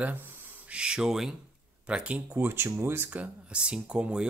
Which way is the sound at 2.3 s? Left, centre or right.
Right.